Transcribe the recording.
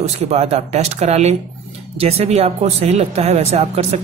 उसके बाद आप टेस्ट करा लें। जैसे भी आपको सही लगता है वैसे आप कर सकते।